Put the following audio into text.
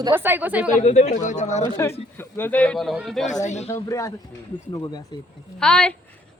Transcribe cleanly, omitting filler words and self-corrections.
गोसाई गोसाई बघा. हाय.